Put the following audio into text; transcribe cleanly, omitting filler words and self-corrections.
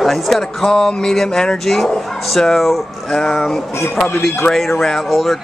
He's got a calm, medium energy, so he'd probably be great around older